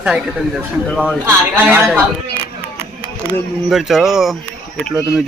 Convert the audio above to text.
થાય કે તમે દર્શન કરવા આવો, તમે ડુંગર ચડો એટલો તમે.